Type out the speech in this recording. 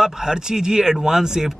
आप हर चीज ही advance safety.